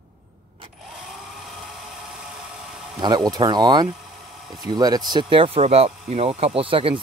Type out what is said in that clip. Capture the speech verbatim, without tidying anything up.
Now that will turn on. If you let it sit there for about, you know, a couple of seconds,